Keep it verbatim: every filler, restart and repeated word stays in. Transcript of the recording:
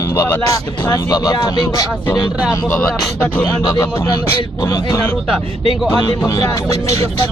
Así mira, vengo a hacer el rap, vos sos una puta que anda demostrando el culo en la ruta. Vengo a demostrar, soy medio.